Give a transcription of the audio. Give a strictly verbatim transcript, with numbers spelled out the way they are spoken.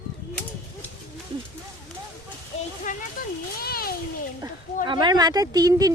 এইখানে তো নেই। আমার মাথায় তিন তিন।